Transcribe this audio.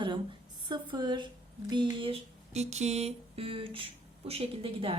0, 1, 2, 3 bu şekilde gider.